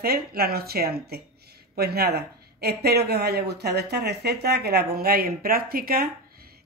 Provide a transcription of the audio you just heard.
Hacer la noche antes. Pues nada, espero que os haya gustado esta receta, que la pongáis en práctica.